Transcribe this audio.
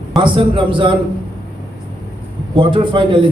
Hasan Ramzan quarter ফাইনালে।